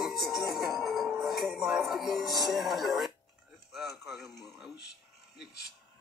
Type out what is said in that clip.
Came off the mission. It's 5 o'clock in the morning. Man, we niggas.